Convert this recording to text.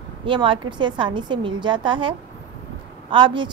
ये मार्केट से आसानी से मिल जाता है। आप ये।